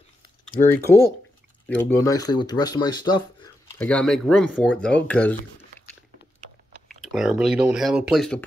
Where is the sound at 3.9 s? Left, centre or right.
Centre.